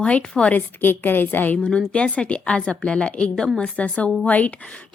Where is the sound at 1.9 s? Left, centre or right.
Centre.